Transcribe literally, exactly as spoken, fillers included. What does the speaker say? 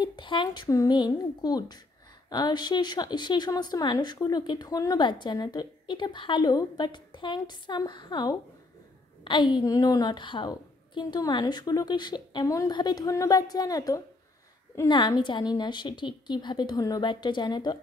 Thanked men, good. সে সেই সমস্ত মানুষগুলোকে ধন্যবাদ জানাতো, এটা ভালো। But thanked somehow, I know not how. কিন্তু মানুষগুলোকে সে এমনভাবে ধন্যবাদ জানাতো, না, আমি জানি না সে ঠিক কীভাবে ধন্যবাদটা জানাতো।